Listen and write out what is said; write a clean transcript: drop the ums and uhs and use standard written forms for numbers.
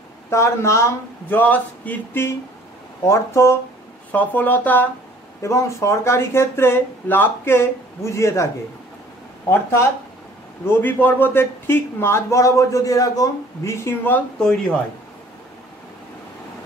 তার নাম, যশ, কীর্তি, অর্থ, সফলতা এবং সরকারি ক্ষেত্রে লাভকে বুঝিয়ে থাকে। অর্থাৎ রবি পর্বতের ঠিক মাঝ বরাবর যদি এরকম ভি সিম্বল তৈরি হয়।